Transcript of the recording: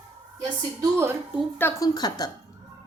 या सिद्धूवर तूप टाकून खातात.